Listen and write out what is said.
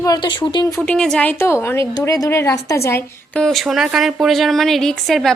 বলতো, শুটিং ফুটিংয়ে যাই তো অনেক দূরে দূরে রাস্তা যায়, তো সোনার কানের পরে যাওয়ার মানে রিস্কের ব্যাপার।